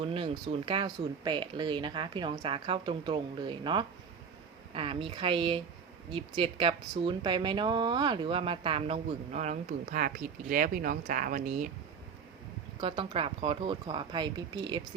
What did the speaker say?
01 09 08 เลยนะคะ พี่น้องจ๋าเข้าตรงๆเลยเนาะ มีใคร หยิบ7กับ0ไปไหมเนาะหรือว่ามาตามน้องหวึงเนาะน้องหวึงพาผิดอีกแล้วพี่น้องจ๋าวันนี้ ก็ต้องกราบขอโทษขออภัยพี่ๆ FC